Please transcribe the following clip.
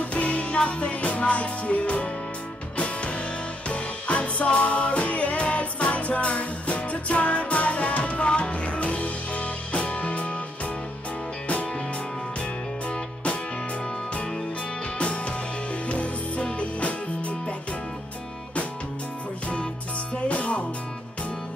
Be nothing like you. I'm sorry, it's my turn to turn my back on you. You used to leave me begging for you to stay home.